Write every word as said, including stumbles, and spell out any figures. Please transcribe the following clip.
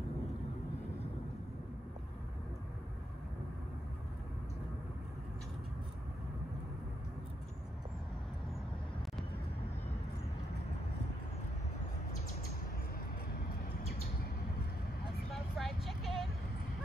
I smell fried chicken.